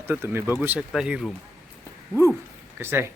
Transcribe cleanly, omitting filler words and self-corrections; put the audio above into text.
तर तुम्ही बघू शकता ही रूम कसं आहे.